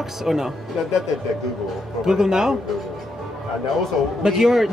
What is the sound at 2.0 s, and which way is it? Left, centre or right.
Speech, centre.